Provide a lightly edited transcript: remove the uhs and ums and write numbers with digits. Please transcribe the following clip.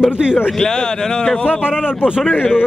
Invertida. Claro, no, que fue a parar al Pozo Negro.